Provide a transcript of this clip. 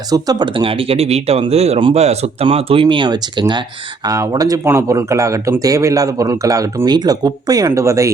சுத்தப்படுத்துங்க. அடிக்கடி வீட்டை வந்து ரொம்ப சுத்தமாக தூய்மையாக வச்சுக்கோங்க. உடஞ்சி போன பொருட்களாகட்டும், தேவையில்லாத பொருட்களாகட்டும், வீட்டில் குப்பை அண்டுவதை.